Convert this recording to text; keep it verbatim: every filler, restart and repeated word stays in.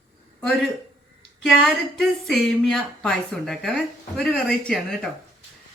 ഒരു ക്യാരറ്റ് സേമിയ പായസം ഉണ്ടാക്കാമേ. ഒരു വെറൈറ്റിയാണ് കേട്ടോ.